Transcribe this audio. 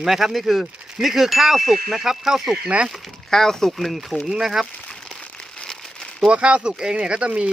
ไหมครับนี่คือข้าวสุกนะครับ ข้าวสุกนะ ข้าวสุก1ถุงนะครับ ตัวข้าวสุกเองเนี่ยก็จะมี